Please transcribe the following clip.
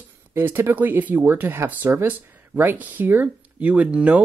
Is typically if you were to have service, right here, you would know